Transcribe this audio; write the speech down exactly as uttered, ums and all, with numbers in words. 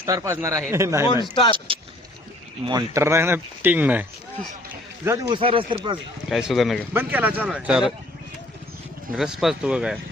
Star पाजणार आहे. नाही, मॉन्टर नाही ना, टिंग नाही. जाऊ दे, उसार रस्ते पाच. काय सुद्धा नका. बंद केला, चालू आहे. चाल, रस पाजतो बघ काय.